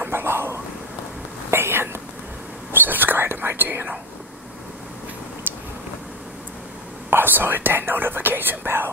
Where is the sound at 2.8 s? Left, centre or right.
Right.